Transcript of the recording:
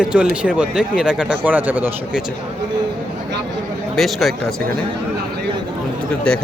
40-এর মধ্যে কেনাকাটা করা যাবে দর্শক। এই যে বেশ কয়েকটা আছে এখানে, দেখা।